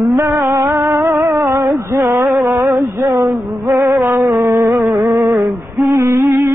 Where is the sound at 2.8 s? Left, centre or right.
Right.